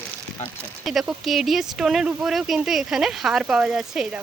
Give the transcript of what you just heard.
আচ্ছা। এই দেখো কেডিএ স্টোনের উপরেও কিন্তু এখানে হার পাওয়া যাচ্ছে। এই দেখো।